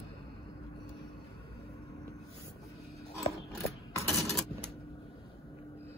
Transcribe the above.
(no speech)